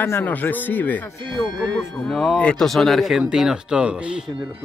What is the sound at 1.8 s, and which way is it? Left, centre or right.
Speech, centre.